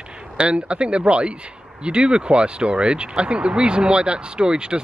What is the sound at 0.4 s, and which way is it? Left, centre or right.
Speech, right.